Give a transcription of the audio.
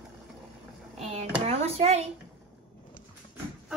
And we're almost ready.